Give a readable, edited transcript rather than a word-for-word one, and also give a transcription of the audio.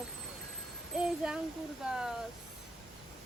এই যে আঙ্গুর গাছ।